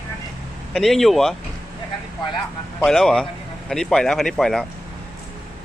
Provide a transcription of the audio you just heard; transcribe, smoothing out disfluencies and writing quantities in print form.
คันนี้ยังอยู่เหรอ เนี่ยคันนี้ปล่อยแล้ว ปล่อยแล้วเหรอ คันนี้ปล่อยแล้ว คันนี้ปล่อยแล้ว